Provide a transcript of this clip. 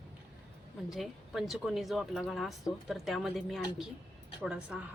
म्हणजे पंचकोनी जो आपला गळा असतो तर त्यामध्ये मी आणखी थोडासा.